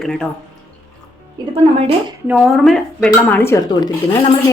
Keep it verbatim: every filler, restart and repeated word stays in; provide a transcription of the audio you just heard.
കേട്ടോ. ഇതിപ്പോൾ നമ്മളുടെ നോർമൽ വെള്ളമാണ് ചേർത്ത് കൊടുത്തിരിക്കുന്നത്. നമ്മൾ.